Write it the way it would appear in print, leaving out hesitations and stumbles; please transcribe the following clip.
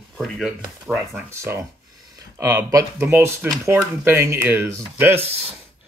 Pretty good reference. So, but the most important thing is this.